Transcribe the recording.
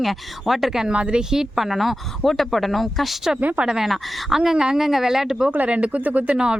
Water can மாதிரி heat பண்ணணும், ஓட்ட போடணும், கஷ்டமே பட வேணாம். அங்கங்கே அங்கங்கே விளையாட்டு போக்கில் ரெண்டு குத்து குத்துனோம்.